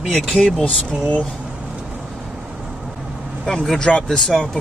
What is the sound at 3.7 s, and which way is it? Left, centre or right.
Speech, centre.